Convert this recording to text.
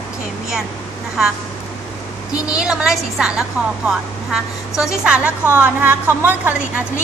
Subclavian นะคะ ทีนี้เรามาไล่ศีรษะและคอก่อนนะคะ ส่วนศีรษะและคอนะคะ common carotid artery.